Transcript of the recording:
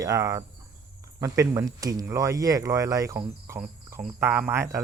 มันเป็นเหมือนกิ่งรอยแยกรอยอะไรของตาไม้